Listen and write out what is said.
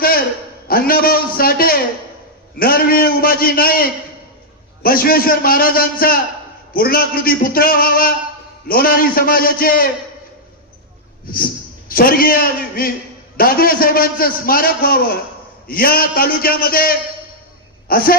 अण्णाभाऊ साठे, नरवीर उमाजी नाईक, बसवेश्वर महाराजांचा पूर्णाकृती पुतळा व्हावा, लोणारी समाजाचे स्वर्गीय दादरे साहेबांचं स्मारक व्हावं, या तालुक्यामध्ये असे.